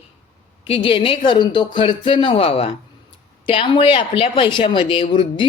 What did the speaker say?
की जेणेकरून तो खर्च न व्हावा, त्यामुळे आपल्या पैशामध्ये वृद्धी.